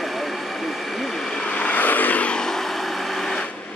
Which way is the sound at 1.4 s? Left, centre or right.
Left.